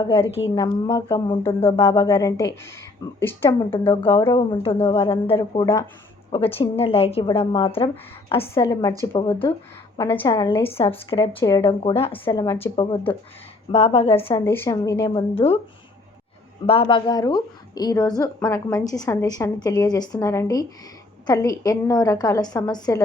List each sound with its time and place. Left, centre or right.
0.0 s a woman's voice: centre
3.7 s a woman's voice: centre
10.0 s a woman's voice: centre
14.4 s a woman's voice: centre
15.4 s a woman's voice: left
16.6 s a woman's voice: left